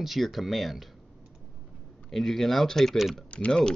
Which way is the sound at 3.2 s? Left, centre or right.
Left.